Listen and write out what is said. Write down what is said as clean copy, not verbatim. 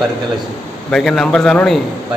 গাড়ি চালাইছি। বাইকের নাম্বার জানো নি?